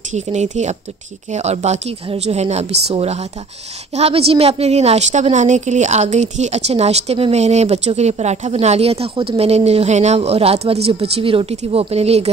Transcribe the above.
ठीक नहीं थी, अब तो ठीक है। और बाकी घर जो है ना अभी सो रहा था। यहाँ पे जी मैं अपने लिए नाश्ता बनाने के लिए आ गई थी। अच्छा, नाश्ते में मैंने बच्चों के लिए पराठा बना लिया था। ख़ुद मैंने जो है ना रात वाली जो बची हुई रोटी थी वो अपने लिए।